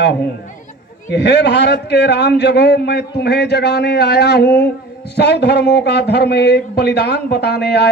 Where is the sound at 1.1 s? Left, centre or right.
Left.